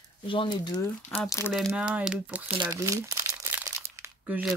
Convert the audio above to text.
J'en ai deux, un pour les mains et l'autre pour se laver, que j'ai.